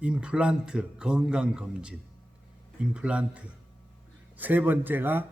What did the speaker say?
임플란트 건강검진, 임플란트. 세 번째가